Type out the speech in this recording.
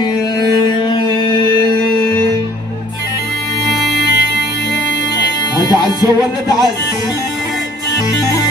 ادعس ولا ادعس.